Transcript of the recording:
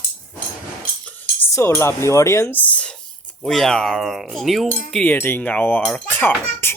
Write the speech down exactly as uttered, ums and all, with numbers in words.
So lovely audience, we are new creating our cart.